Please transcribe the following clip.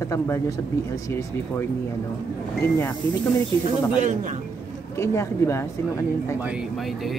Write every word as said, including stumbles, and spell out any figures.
Katambal nyo sa B L series before ni ano, Iñaki. May communication pa ba Anong B L kayo? niya? Kay Iñaki, di ba? Sino ano yung title? My, my day.